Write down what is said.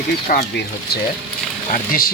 কাঠ বের হচ্ছে। আর দেশি।